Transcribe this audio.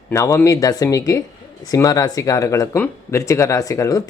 நவமி தசமிக்கு சிம்ம ராசிக்காரர்களுக்கும் விருச்சிக ராசிக்காரர்களுக்கும்.